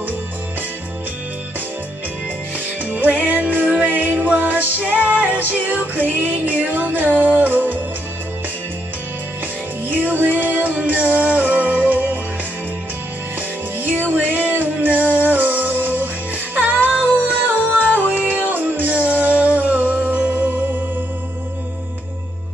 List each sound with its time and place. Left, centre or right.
2.8 s music: right
3.6 s music: right
3.9 s music: right
7.1 s music: left
7.3 s music: right
9.8 s music: right
13.7 s music: right
15.0 s music: left
15.2 s music: right
17.3 s music: right
17.8 s music: left
18.5 s music: right